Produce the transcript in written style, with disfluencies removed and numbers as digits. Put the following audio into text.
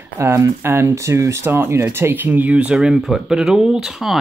And to start, you know, taking user input. But at all times,